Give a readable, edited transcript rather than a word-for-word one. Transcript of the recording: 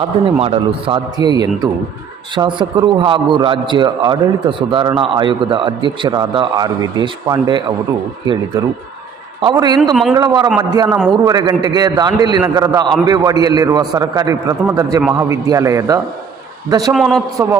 ಸಾಧನೆ ಮಾಡಲು ಸಾಧ್ಯ ಎಂದು ಶಾಸಕರು ಹಾಗೂ ರಾಜ್ಯ ಆಡಳಿತ ಸುಧಾರಣಾ ಆಯೋಗದ ಅಧ್ಯಕ್ಷರಾದ ಆರ್.ವಿ. ದೇಶಪಾಂಡೆ ಅವರು ಹೇಳಿದರು. ಅವರು ಇಂದು ಮಂಗಳವಾರ ಮಧ್ಯಾಹ್ನ 3:30 ಗಂಟೆಗೆ ದಾಂಡೇಲಿ ನಗರದ ಅಂಬೇವಾಡಿಯಲ್ಲಿರುವ ಸರ್ಕಾರಿ ಪ್ರಥಮ ದರ್ಜೆ ಮಹಾವಿದ್ಯಾಲಯದ ದಶಮಾನೋತ್ಸವ.